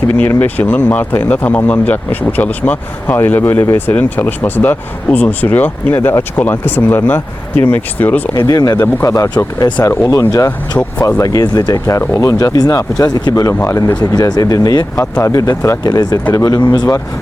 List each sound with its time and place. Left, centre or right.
0.2 s speech: left
8.3 s speech: left
12.5 s speech: left
13.5 s speech: left
14.2 s speech: left
15.2 s speech: left
15.8 s speech: left